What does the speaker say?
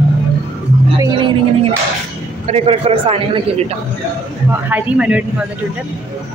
അപ്പോൾ ഇങ്ങനെ ഇങ്ങനെ ഇങ്ങനെ ഇങ്ങനെ കുറേ കുറേ കുറേ സാധനങ്ങളൊക്കെ ഉണ്ട് കേട്ടോ. അപ്പോൾ ഹരി മനോജൻ വന്നിട്ടുണ്ട്.